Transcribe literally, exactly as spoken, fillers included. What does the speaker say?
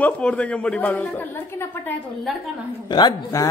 फोड़ देंगे बड़ी बात। लड़के ना पटाए तो लड़का ना है।